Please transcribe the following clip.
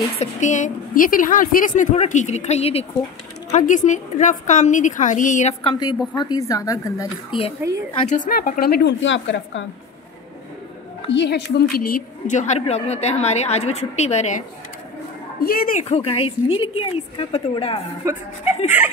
देख सकते हैं। ये फिलहाल फिर इसने थोड़ा ठीक लिखा, ये देखो आगे इसने रफ काम नहीं दिखा रही है, ये रफ काम तो ये बहुत ही ज़्यादा गंदा दिखती है। ये आज उसमें पकड़ो, मैं ढूंढती हूँ आपका रफ काम। ये है शुभम की लीप जो हर ब्लॉग में होता है हमारे, आज वो छुट्टी पर है। ये देखो गाइस मिल गया इसका पतोड़ा।